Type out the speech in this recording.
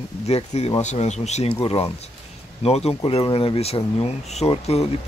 Dikte di mas o menos un 5 rond. No ta un kolebra mi a bisa niun sorto di.